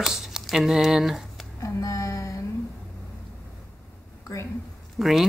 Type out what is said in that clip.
And then? And then green. Green.